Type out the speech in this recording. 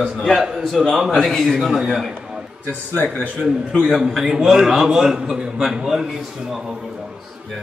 Now. Yeah, so Ram I think he's gonna, yeah. Just like Reshwin blew your mind, Ram blew your mind. The world needs to know how good Ram is. Yeah.